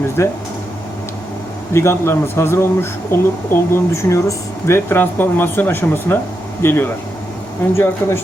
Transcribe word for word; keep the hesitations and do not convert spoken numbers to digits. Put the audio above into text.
Ligandlarımız hazır olmuş olur olduğunu düşünüyoruz ve transformasyon aşamasına geliyorlar. Önce arkadaşlar.